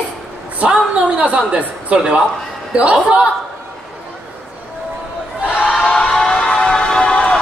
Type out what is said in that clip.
3の皆さんです。それではどうぞ。